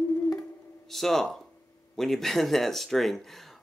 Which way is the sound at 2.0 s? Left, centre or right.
Centre.